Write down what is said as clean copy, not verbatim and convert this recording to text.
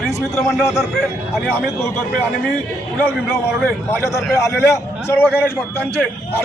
Prince मित्र मंडळातर्फे आणि अमित भाऊतर्फे आणि मी कुणाल भीमराव वारुळे माझ्यातर्फे आलेल्या सर्व गणेश भक्तांचे.